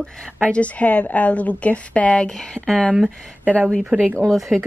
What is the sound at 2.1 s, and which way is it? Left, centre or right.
Speech, centre.